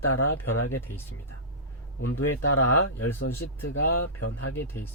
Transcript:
따라 변하게 되어 있습니다. 온도에 따라 열선 시트가 변하게 되어 있습니다.